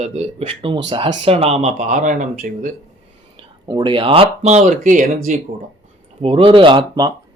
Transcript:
விஷ்ணு சஹஸ்ரநாம பாராயணம் செய்வது உங்களுடைய ஆத்மாவிற்கு எனர்ஜி கூடும். ஒரு ஒரு ஆத்மா.